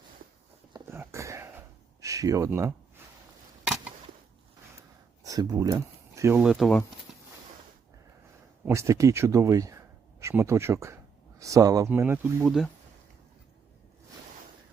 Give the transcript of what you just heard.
Так, ще одна цибуля фіолетова. Ось такий чудовий шматочок сала в мене тут буде.